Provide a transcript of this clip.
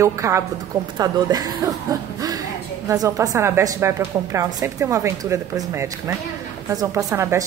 O cabo do computador dela. Nós vamos passar na Best Buy pra comprar. Sempre tem uma aventura depois do médico, né? Nós vamos passar na Best